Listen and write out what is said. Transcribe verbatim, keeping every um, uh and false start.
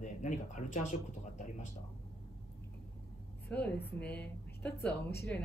で何かカルチャーショックとかってありました？そうですね。一つは面白い。